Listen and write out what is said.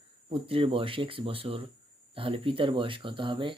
পুত্রের বয়স এক্স বছর, তাহলে পিতার বয়স কত হবে?